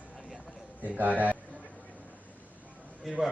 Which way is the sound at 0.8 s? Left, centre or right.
Right.